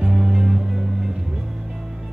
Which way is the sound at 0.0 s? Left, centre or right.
Right.